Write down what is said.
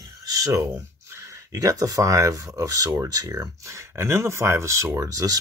So you got the Five of Swords here. And in the Five of Swords, this